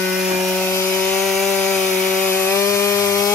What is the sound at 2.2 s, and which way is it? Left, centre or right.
Wood, left.